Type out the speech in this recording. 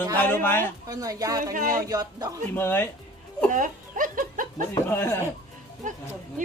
มือนใครรู้ไหม ก็หน่อยยากับเงี้ยวยอดดอก อีเมย เหรอ เหมือนอีเมยเลย